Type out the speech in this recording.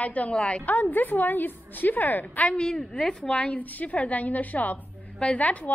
I don't like. Oh, this one is cheaper. I mean, this one is cheaper than in the shop. But that one.